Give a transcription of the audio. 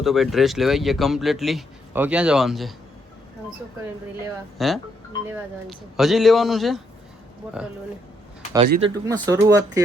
તો ભાઈ, ડ્રેસ લેવાઈ ગયા કમ્પ્લીટલી. હવે ક્યાં જવાનું છે? હવે છોકરીને બધી લેવા. હે? લેવા જવાનું છે. હજી લેવાનું છે? બોટલોને. હજી તો ટૂંકમાં શરૂઆત થઈ.